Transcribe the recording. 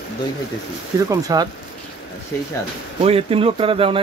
দই খাইতেছি। কিরকম স্বাদ? সেই স্বাদ। ওই এতিম লোকটারা দেও না।